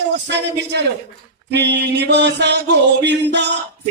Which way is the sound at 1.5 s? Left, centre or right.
Right.